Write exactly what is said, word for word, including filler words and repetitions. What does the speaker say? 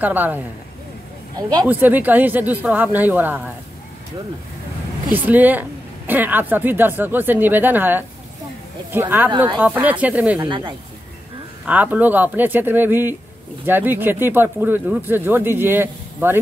करवा रहे हैं, उससे भी कहीं से दुष्प्रभाव नहीं हो रहा है। इसलिए आप सभी दर्शकों से निवेदन है कि आप लोग अपने क्षेत्र में भी आप लोग अपने क्षेत्र में भी जैविक खेती पर पूर्ण रूप से जोर दीजिए।